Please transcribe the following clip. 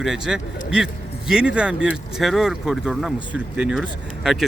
Sürece yeniden bir terör koridoruna mı sürükleniyoruz? Herkes.